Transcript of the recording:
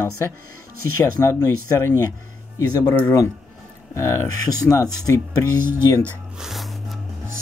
Сейчас на одной стороне изображен 16-й президент.